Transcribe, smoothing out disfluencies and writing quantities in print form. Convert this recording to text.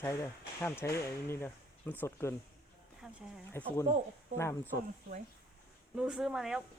ใช้เลยห้ามใช้ไอ้นี่นะมันสดเกิน ห้ามใช้อะไรนะ ไอโฟน หน้ามันสด กล้องสวย หนูซื้อมาแล้ว